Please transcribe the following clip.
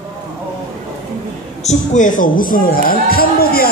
축구에서 우승을 한 캄보디아.